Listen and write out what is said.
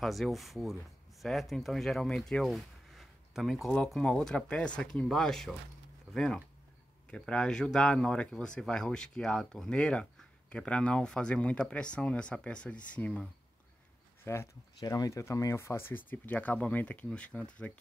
Fazer o furo, certo? Então geralmente eu também coloco uma outra peça aqui embaixo, ó, tá vendo? Que é para ajudar na hora que você vai rosquear a torneira, que é para não fazer muita pressão nessa peça de cima, certo? Geralmente eu também faço esse tipo de acabamento aqui nos cantos aqui.